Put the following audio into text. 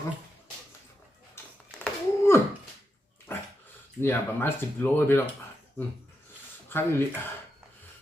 เนี่ยประมาณ10 โลพี่น้อง ข้างนี้